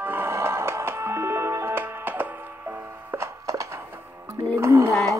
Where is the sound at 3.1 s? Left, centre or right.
Right.